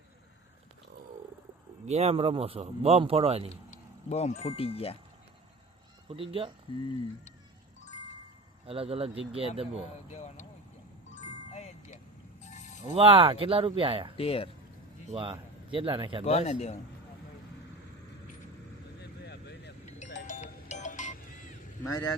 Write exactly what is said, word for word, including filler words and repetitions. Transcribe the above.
Game રમો છો, bomb ફોડવાની. Bomb ફૂટી ગયા. ફૂટી ગયો. હમ. અલગ અલગ જગ્યાએ દબો. વાહ, કેટલા રૂપિયા આયા? તેર. વાહ, કેટલા નાખ્યા? કોને દેવાનું? મારે.